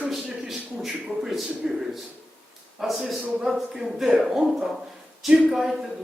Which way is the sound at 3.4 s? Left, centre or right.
Centre.